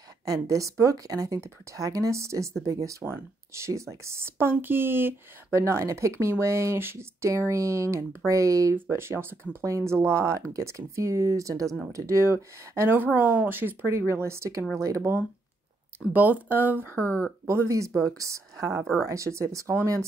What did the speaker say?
And this book, and I think the protagonist is the biggest one. She's like spunky, but not in a pick-me way. She's daring and brave, but she also complains a lot and gets confused and doesn't know what to do. And overall, she's pretty realistic and relatable. Both of these books have, or I should say the Scholomance